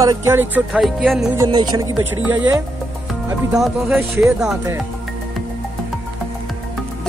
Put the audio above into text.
128 की है, new generation की बछड़ी है ये। अभी दांतों से 6 दांत है।